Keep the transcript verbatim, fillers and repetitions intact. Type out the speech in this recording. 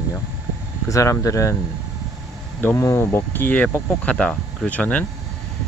그 사람들은 너무 먹기에 뻑뻑하다. 그리고 저는.